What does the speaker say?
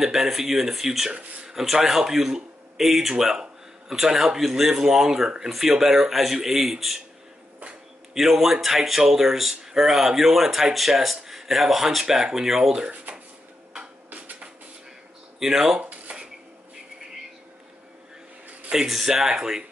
To benefit you in the future. I'm trying to help you age well. I'm trying to help you live longer and feel better as you age. You don't want tight shoulders, or you don't want a tight chest and have a hunchback when you're older. You know? Exactly.